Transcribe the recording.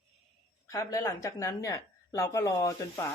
ครับและหลังจากนั้นเนี่ยเราก็รอจนฝา